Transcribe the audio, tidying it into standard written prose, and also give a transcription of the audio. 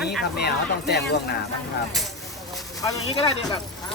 นี้ครับแม่เขาต้องแจ้งล่วงหน้ามันครับ เอาอย่างนี้ก็ได้เดี๋ยวแบบ